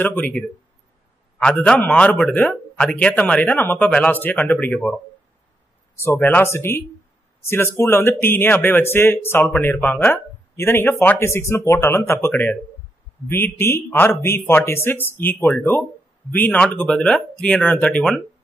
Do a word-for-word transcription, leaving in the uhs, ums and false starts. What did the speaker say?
குறிக்குது. அதுதான் மாறுபடுது. அதுக்கேற்ற மாதிரி தான் நம்ம இப்போ வெலாசிட்டியை கண்டுபிடிக்க போறோம். ஸோ வெலாசிட்டி சில ஸ்கூல்ல வந்து டீனே அப்படியே வச்சு சால்வ் பண்ணியிருப்பாங்க. இதை நீங்க ஃபார்ட்டி சிக்ஸ்னு போட்டாலும் தப்பு கிடையாது. V T or V forty six equal to V நாட்டுக்கு பதிலாக three hundred and thirty one.